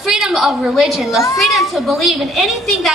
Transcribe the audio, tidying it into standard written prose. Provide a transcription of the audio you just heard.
Freedom of religion, the freedom to believe in anything that